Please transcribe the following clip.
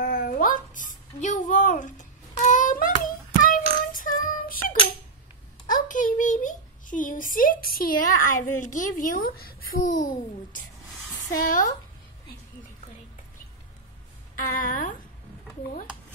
What you want? Mommy, I want some sugar. Okay, baby. You sit here. I will give you food. So, I will decorate the plate. What?